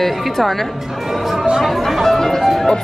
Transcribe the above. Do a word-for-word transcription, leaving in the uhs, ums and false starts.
İki tane.